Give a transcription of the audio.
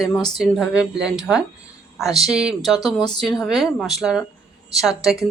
মসৃণভাবে blend হয়। আর সেই যত মসৃণ হবে মশলার স্বাদটা কিন্তু।